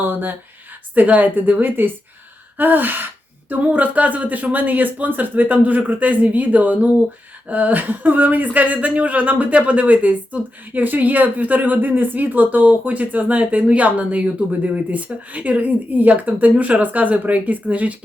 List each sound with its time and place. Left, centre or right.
0.0 s speech: right